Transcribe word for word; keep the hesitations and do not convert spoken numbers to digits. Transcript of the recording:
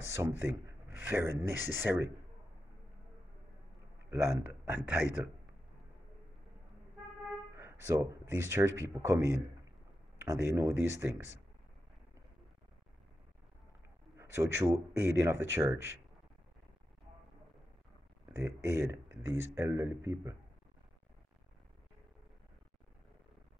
Something very necessary. Land and title. So these church people come in and they know these things. So through aiding of the church, they aid these elderly people.